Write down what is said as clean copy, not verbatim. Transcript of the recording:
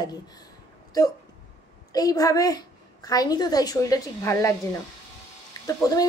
তো এইভাবে খাইনি তো, তাই শরীরটা ঠিক ভাল লাগছে না। তো প্রথমে।